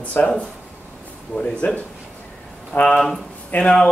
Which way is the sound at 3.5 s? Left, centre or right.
Left.